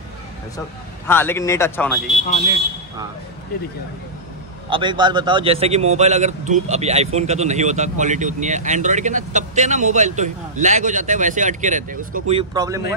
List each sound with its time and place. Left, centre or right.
1.0 s speech: centre
2.2 s speech: left
4.6 s a man's voice: centre